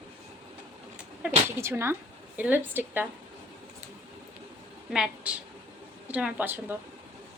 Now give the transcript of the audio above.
আর বেশি কিছু না, এই লিপস্টিকটা ম্যাট, এটা আমার পছন্দ।